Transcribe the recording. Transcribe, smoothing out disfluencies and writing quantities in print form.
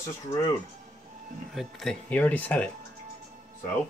Just rude. He already said it. So?